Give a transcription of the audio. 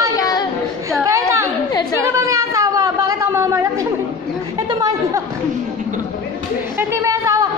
Kaya lang, sino ba may asawa? Bakit ang mamanak? Ito manyak. Hindi may asawa.